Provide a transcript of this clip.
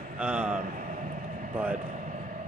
But.